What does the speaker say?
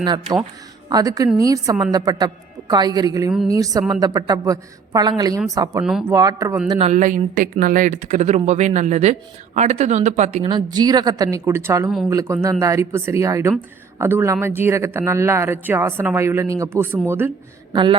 அர்த்தம். அதுக்கு நீர் சம்மந்தப்பட்ட காய்கறிகளையும் நீர் சம்மந்தப்பட்ட பழங்களையும் சாப்பிட்ணும். வாட்டர் வந்து நல்லா இன்டேக் நல்லா எடுத்துக்கிறது ரொம்பவே நல்லது. அடுத்தது வந்து பார்த்திங்கன்னா ஜீரக தண்ணி குடித்தாலும் உங்களுக்கு வந்து அந்த அரிப்பு சரியாயிடும். அதுவும் இல்லாமல் ஜீரகத்தை நல்லா அரைச்சி ஆசன வாயுவில் நீங்கள் பூசும்போது நல்லா.